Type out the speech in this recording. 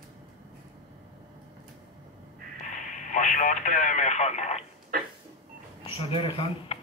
משל"ט מאחד. שדר אחד.